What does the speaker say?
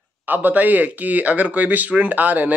आप बताइए कि अगर कोई भी स्टूडेंट आ रहे हैं।